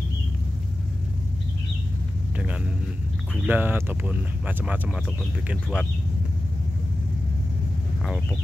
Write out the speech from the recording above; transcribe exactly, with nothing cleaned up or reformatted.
dengan gula ataupun macam-macam, ataupun bikin buat alpukat.